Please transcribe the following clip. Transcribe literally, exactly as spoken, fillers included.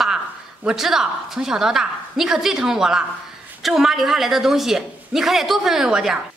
爸，我知道从小到大你可最疼我了，这我妈留下来的东西，你可得多分给我点儿。